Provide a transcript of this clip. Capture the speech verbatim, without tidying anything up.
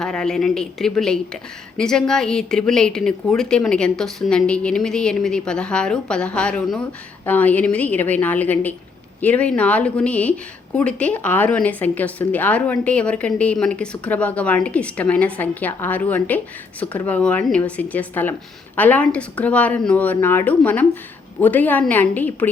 పదహారాలేనండి, triple eight. నిజంగా ఈ triple ఎయిట్ని కూడితే మనకి ఎంత వస్తుందండి? ఎనిమిది ఎనిమిది పదహారు, పదహారును ఎనిమిది ఇరవై నాలుగు అండి. ఇరవై నాలుగుని కూడితే ఆరు అనే సంఖ్య వస్తుంది. ఆరు అంటే ఎవరికండి? మనకి శుక్రభగవానుడికి ఇష్టమైన సంఖ్య. ఆరు అంటే శుక్రభగవాను నివసించే స్థలం. అలాంటి శుక్రవారం నాడు మనం ఉదయాన్నే అండి, ఇప్పుడు.